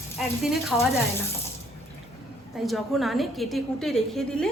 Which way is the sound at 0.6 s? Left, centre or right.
Centre.